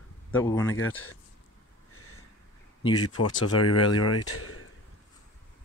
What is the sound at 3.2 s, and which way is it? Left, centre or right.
Speech, left.